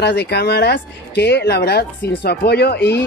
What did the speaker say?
De cámaras, que la verdad sin su apoyo y